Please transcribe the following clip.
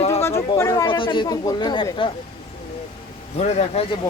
যোগাযোগ করে অর্ডার কথা যেহেতু বললেন, একটা ধরে দেখায় যে।